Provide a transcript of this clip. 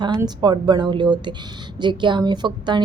छान स्पॉट बनवले होते, जे की आम्ही फक्त आणि.